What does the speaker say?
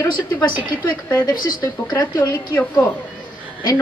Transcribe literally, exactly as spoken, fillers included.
Τη βασική του εκπαίδευση στο Ιπποκράτειο Λύκειο Κω.